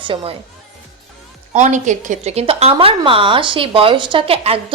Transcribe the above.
সময় অনেকের ক্ষেত্রে। কিন্তু আমার মা সেই বয়সটাকে একদম।